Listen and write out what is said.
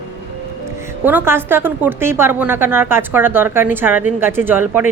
কোনো কাজ তো এখন করতেই পারবো না, কারণ আর কাজ করার দরকার নেই, সারাদিন গাছে জল পড়ে।